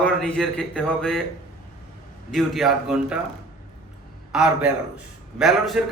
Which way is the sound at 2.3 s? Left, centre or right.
Centre.